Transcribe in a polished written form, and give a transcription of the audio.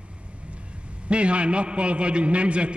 Néhány nappal vagyunk Nemzeti